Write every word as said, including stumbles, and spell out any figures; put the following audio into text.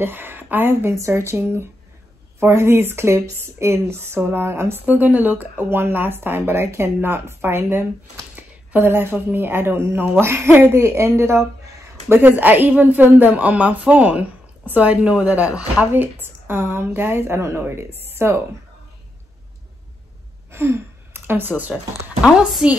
I have been searching for these clips in so long. I'm still gonna look one last time, but I cannot find them for the life of me. I don't know where they ended up, because I even filmed them on my phone, so I know that I'll have it. Um, guys, I don't know where it is, so I'm still stressed. I want to see.